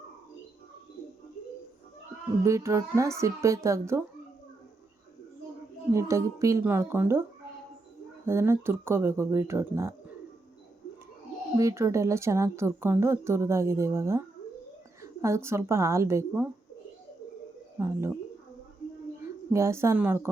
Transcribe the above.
ಬೀಟ್ರೋಟ್ನ ಸಿಪ್ಪೆ ತೆಗೆದು ನೀಟಾಗಿ ಪೀಲ್ ಮಾಡಿಕೊಂಡು ಅದನ್ನು ತುರ್ಕೋಬೇಕು ಬೀಟ್ರೋಟ್ನ. ಬೀಟ್ರೋಟ್ ಎಲ್ಲ ಚೆನ್ನಾಗಿ ತುರ್ಕೊಂಡು ತುರಿದಾಗಿದೆ. ಇವಾಗ ಅದಕ್ಕೆ ಸ್ವಲ್ಪ ಹಾಲು ಬೇಕು. ಹಾಲು ಗ್ಯಾಸ್ ಆನ್ ಮಾಡ್ಕೊಂಡು.